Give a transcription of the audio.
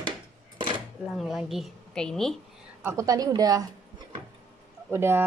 Ulang lagi. Oke, ini aku tadi udah.